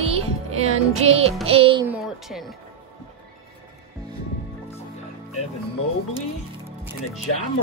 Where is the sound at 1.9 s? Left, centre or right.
Centre.